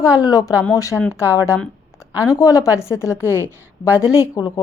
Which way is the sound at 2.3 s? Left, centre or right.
Left.